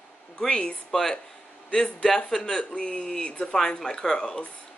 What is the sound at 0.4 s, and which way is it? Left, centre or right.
Speech, left.